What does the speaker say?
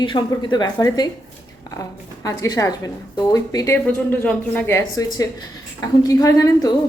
সম্পর্কিত ব্যাপারেতেই আজকে সে আসবে না। তো ওই পেটে প্রচণ্ড যন্ত্রণা, গ্যাস হয়েছে। এখন কি হয় জানেন তো,